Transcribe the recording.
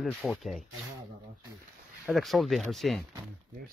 لل fauteuil. هذاك soldé حسين.